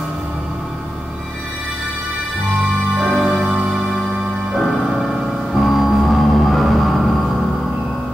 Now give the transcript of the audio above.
(no speech)